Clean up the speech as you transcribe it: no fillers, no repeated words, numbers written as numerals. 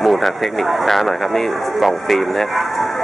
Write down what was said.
มูลทางเทคนิคช้าหน่อยครับนี่กล่องฟิล์มนะฮะ